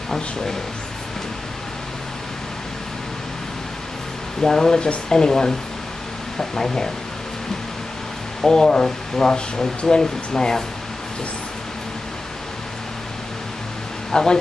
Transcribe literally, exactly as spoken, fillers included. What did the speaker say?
I'm sure it is. Yeah, I don't let just anyone cut my hair or brush or do anything to my hair. Just, I went.